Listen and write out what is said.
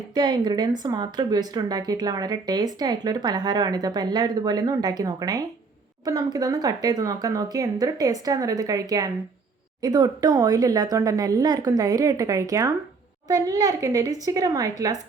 ഹെൽത്തിയായ ingredients മാത്രം ഉപയോഗിച്ചിട്ടുണ്ടാക്കിയിട്ടുള്ള വളരെ tasty ആയിട്ടുള്ളൊരു പലഹാരമാണിത്. അപ്പോൾ എല്ലാവരും ഇതുപോലെ ഒന്ന് ഉണ്ടാക്കി നോക്കണേ. അപ്പോൾ നമുക്കിതൊന്ന് കട്ട് ചെയ്ത് നോക്കാം. നോക്കി എന്തൊരു ടേസ്റ്റാണെന്നറിയോ ഇത് കഴിക്കാൻ. ഇത് ഒട്ടും ഓയിലില്ലാത്തതുകൊണ്ട് തന്നെ എല്ലാവർക്കും ധൈര്യമായിട്ട് കഴിക്കാം. അപ്പോൾ എല്ലാവർക്കും എന്റെ രുചികരമായിട്ടുള്ള